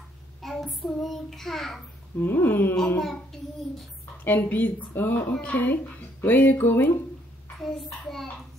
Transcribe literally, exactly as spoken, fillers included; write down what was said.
And sneakers. Mm. And a beads. And beads. Oh, okay. Where are you going? To